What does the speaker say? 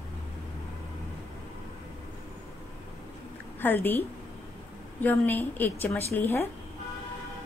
हल्दी जो हमने 1 चम्मच ली है।